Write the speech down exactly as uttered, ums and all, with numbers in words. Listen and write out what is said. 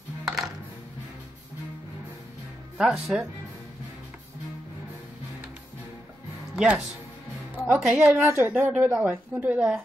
That's it. Yes. Oh. Okay, yeah, no, do it. Don't do it that way. You can do it there.